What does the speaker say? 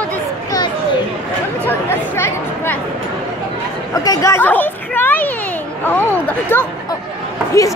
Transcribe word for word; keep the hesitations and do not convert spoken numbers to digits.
Disgusting. Let me tell you, that's dragon's breath. Okay, guys. Oh, he's crying. Oh, don't. Oh. He's.